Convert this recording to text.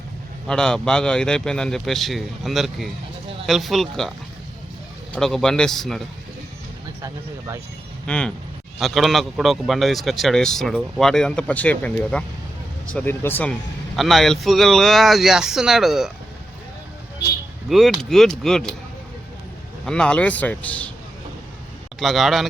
ఆడ బాగా ఇదైపోయిందని చెప్పేసి అందరికీ హెల్ప్ఫుల్గా ఆడ ఒక బండి వేస్తున్నాడు. అక్కడ ఉన్న కూడా ఒక బండ తీసుకొచ్చి ఆడ వేస్తున్నాడు. వాడి అంతా పచ్చి అయిపోయింది కదా, సో దీనికోసం అన్న హెల్ప్ఫుల్గా చేస్తున్నాడు. Good good good అన్న, ఆల్వేస్ రైట్. అట్లా కావడానికి.